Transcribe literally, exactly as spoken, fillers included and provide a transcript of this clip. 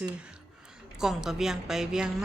กล้องก็เวียงไปเวียงมา.